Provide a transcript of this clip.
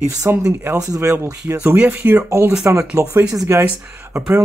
if something else is available here. So we have here all the standard clock faces, guys. Apparently